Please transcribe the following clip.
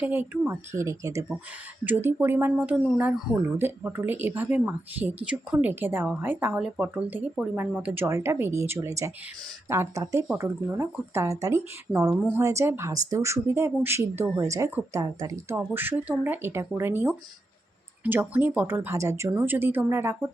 এটাকে একটু মাখিয়ে রেখে দেবো। যদি পরিমাণ মতো নুন আর হলুদ পটলে এভাবে মাখিয়ে কিছুক্ষণ রেখে দেওয়া হয়, তাহলে পটল থেকে পরিমাণ মতো জলটা বেরিয়ে চলে যায়, আর তাতে পটলগুলো না খুব তাড়াতাড়ি নরমও হয়ে যায়, ভাজতেও সুবিধা এবং সিদ্ধও হয়ে যায় খুব তাড়াতাড়ি। তো অবশ্যই তোমরা এটা করে নিও। যখনই পটল ভাজার জন্য যদি তোমরা রাখো।